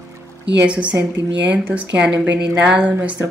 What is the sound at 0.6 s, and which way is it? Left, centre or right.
Speech, centre.